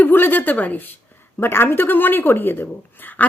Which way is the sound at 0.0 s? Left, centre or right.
Left.